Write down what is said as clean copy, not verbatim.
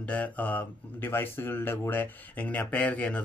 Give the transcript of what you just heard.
ഡിവൈസുകളുടെ കൂടെ എങ്ങനെയാണ് പെയർ ചെയ്യുന്നത്.